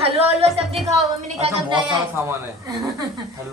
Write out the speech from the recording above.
हलवा हलवा सब दिखाओ, मम्मी ने क्या क्या बनाया है। सामान है।